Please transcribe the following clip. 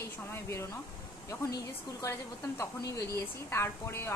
এই সময় বেরোনো। যখন নিজে স্কুল কলেজে পড়তাম তখনই বেরিয়েছি, তারপরে।